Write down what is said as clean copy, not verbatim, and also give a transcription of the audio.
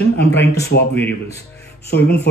I'm trying to swap variables. So even